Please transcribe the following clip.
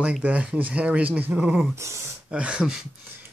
Like that. His hair, isn't it?